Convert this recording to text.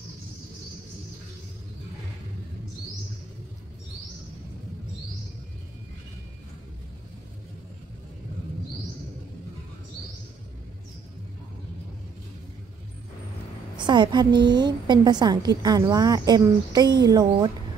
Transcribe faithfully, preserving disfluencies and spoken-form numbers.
สายพันธุ์นี้เป็นภาษาอังกฤษอ่านว่า Empty Road.